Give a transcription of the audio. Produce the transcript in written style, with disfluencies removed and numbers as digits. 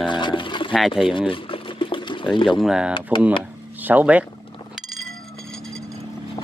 Hai thì mọi người sử dụng là phun 6 bét.